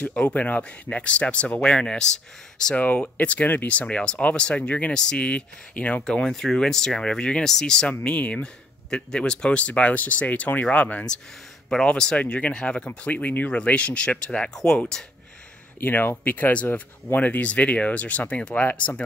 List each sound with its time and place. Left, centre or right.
0.0 s speech: left
1.6 s speech: left
2.7 s speech: left
3.0 s speech: left
3.8 s speech: left
4.9 s speech: centre
5.2 s speech: left
6.1 s speech: left
8.0 s speech: left
8.9 s speech: left
9.6 s speech: left
11.8 s speech: left
14.5 s speech: centre
15.8 s speech: left